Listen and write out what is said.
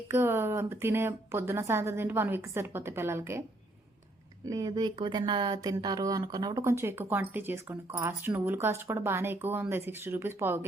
తినే పొద్దున సాయంత్రం తింటే 1 వీక్ సరిపోతాయి పిల్లలకి. లేదు ఎక్కువ తింటారు అనుకున్నప్పుడు కొంచెం ఎక్కువ క్వాంటిటీ చేసుకోండి. కాస్ట్ నువ్వుల కాస్ట్ కూడా బాగానే ఎక్కువ ఉంది, 60 రూపీస్ పావు.